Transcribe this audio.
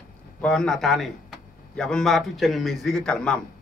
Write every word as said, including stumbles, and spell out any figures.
Bon natani yabamba tu cheng musique kalmam.